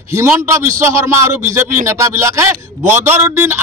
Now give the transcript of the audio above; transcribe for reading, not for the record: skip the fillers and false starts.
হিমন্ত বিশ্ব শৰ্মা আৰু বিজেপি নেতাবিলাকে বদৰুদ্দিন।